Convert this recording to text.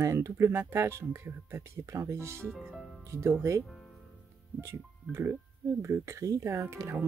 Un double matage, donc papier blanc rigide, du doré, du bleu, bleu gris là qu'elle a.